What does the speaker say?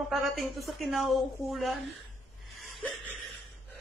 Makarating to sa kinauukulan.